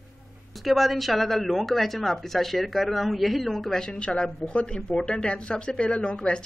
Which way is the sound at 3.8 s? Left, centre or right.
Centre.